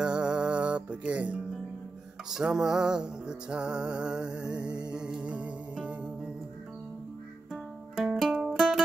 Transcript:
Up again some other time.